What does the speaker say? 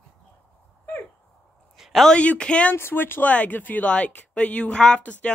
Ellie, you can switch legs if you like, but you have to stand.